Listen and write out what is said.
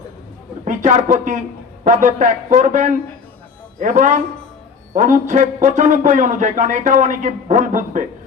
বিচারপতি পদত্যাগ করবেন এবং অনুচ্ছেদ 95 অনুযায়ী, কারণ এটাও অনেকে ভুল বুঝবে।